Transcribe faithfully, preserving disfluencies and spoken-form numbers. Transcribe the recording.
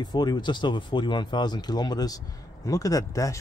forty, just over forty-one thousand kilometers. And look at that dash.